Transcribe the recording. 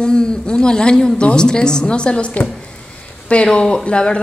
Uno al año, dos, tres, no sé los que. Pero la verdad.